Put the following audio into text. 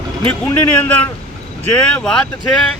ની કુંડીની અંદર જે વાત છે.